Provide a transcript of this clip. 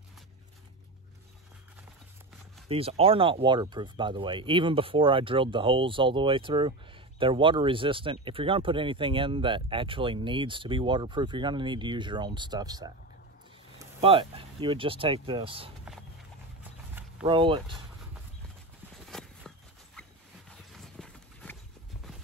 These are not waterproof, by the way. Even before I drilled the holes all the way through, they're water resistant. If you're going to put anything in that actually needs to be waterproof, you're going to need to use your own stuff sack. But you would just take this, roll it,